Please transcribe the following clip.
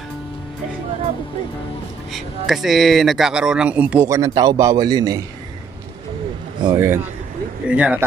Kasi nagkakaroon ng umpukan ng tao, bawal yun eh. Oh, yun. Yun yan.